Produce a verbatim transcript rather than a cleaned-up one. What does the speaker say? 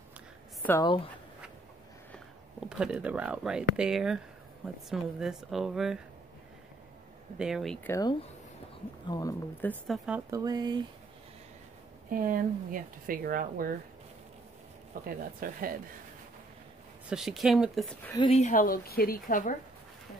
So we'll put it about right there. Let's move this over. There we go. I want to move this stuff out the way. And we have to figure out where, okay, that's her head. So she came with this pretty Hello Kitty cover.